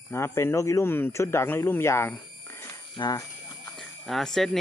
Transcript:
นะเป็นนกอีลุ่มชุดดักนกอีลุ่มยาง นะ เซต